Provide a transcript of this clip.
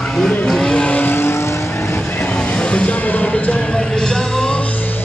Parcheggiamo, parcheggiamo, parcheggiamo.